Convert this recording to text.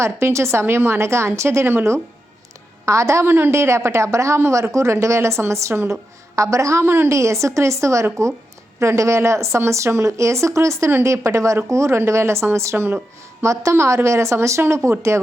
అర్పించు సమయము అనగా అంత్యదినములు. ఆదాము నుండి రేపటి అబ్రహాము వరకు 2000 సంవత్సరములు, అబ్రహాము నుండి యేసుక్రీస్తు వరకు 2000 సంవత్సరములు, యేసుక్రీస్తు నుండి ఇప్పటి వరకు 2000 సంవత్సరములు, మొత్తం 6000 సంవత్సరములు పూర్తి.